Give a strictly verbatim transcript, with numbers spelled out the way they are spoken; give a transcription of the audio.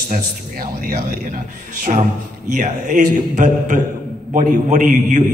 That's the reality of it, you know. Sure. Um, yeah, is, but but what do you, what do you, you?